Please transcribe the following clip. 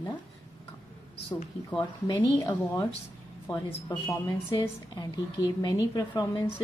Khan. So he got many awards for his performances and he gave many performances.